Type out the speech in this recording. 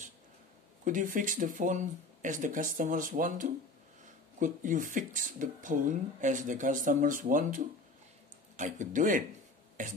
Could you fix the phone as the customers want to? Could you fix the phone as the customers want to? I could do it as